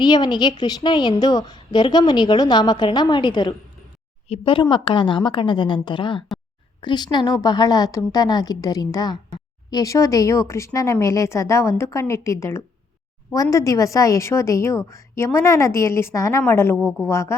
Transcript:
ಕಿರಿಯವನಿಗೆ ಕೃಷ್ಣ ಎಂದು ಗರ್ಗಮುನಿಗಳು ನಾಮಕರಣ ಮಾಡಿದರು. ಇಬ್ಬರು ಮಕ್ಕಳ ನಾಮಕರಣದ ನಂತರ ಕೃಷ್ಣನು ಬಹಳ ತುಂಟನಾಗಿದ್ದರಿಂದ ಯಶೋದೆಯು ಕೃಷ್ಣನ ಮೇಲೆ ಸದಾ ಒಂದು ಕಣ್ಣಿಟ್ಟಿದ್ದಳು. ಒಂದು ದಿವಸ ಯಶೋದೆಯು ಯಮುನಾ ನದಿಯಲ್ಲಿ ಸ್ನಾನ ಮಾಡಲು ಹೋಗುವಾಗ.